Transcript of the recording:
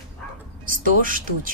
100 штучек.